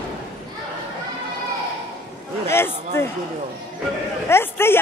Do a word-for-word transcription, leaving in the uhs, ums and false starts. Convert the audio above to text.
Este. Este ya.